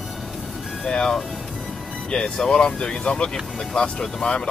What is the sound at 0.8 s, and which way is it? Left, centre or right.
Speech, centre.